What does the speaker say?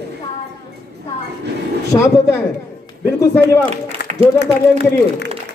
सांप होता है। बिल्कुल सही जवाब, जोरदार तालियां इनके लिए।